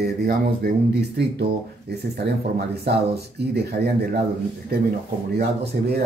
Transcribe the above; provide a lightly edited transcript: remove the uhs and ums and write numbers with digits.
Digamos, de un distrito, se estarían formalizados y dejarían de lado el término comunidad, o se ve.